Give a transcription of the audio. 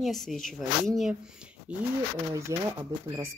Свечеварение. И я об этом рассказываю.